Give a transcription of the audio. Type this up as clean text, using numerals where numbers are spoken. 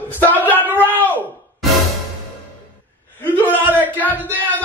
Stop, drop, and roll! You doing all that captain dance?